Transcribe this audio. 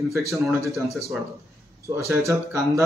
Infection होण्याचे chances वाढतात. सो अशा ह्याच्यात कांदा.